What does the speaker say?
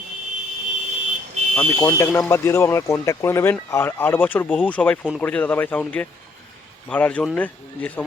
আমি contact number দিয়ে দেবো, আপনারা কন্ট্যাক্ট করে নেবেন। আর 8 বছর বহু সবাই ফোন করেছে দাদাভাই সাউন্ডকে ভাড়ার জন্যে, যে।